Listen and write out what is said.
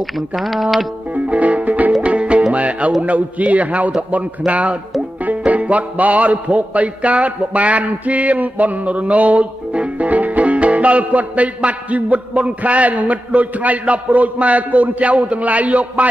មិនកើត ម៉ែឪនៅជាហៅថាបុណ្យខ្នើត គាត់បរិភោគអីកើត បើបានជាងបុណ្យរណូច ដល់គាត់ទៅបាត់ជីវិតបុណ្យខែងងឹតដូចថ្ងៃ10រោច ម៉ែកូនចៅទាំងឡាយយកបាយ។